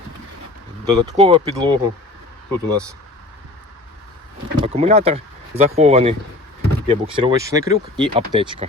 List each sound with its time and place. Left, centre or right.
0.9 s speech: centre
4.6 s speech: centre